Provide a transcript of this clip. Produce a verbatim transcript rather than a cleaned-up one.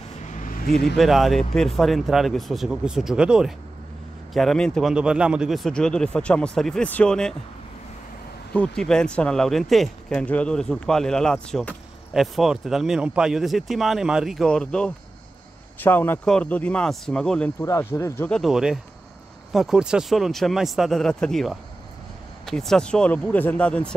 Di liberare per far entrare questo, questo giocatore. Chiaramente quando parliamo di questo giocatore e facciamo sta riflessione, tutti pensano a Laurienté, che è un giocatore sul quale la Lazio è forte da almeno un paio di settimane, ma ricordo c'ha un accordo di massima con l'entourage del giocatore, ma col Sassuolo non c'è mai stata trattativa. Il Sassuolo, pure se è andato in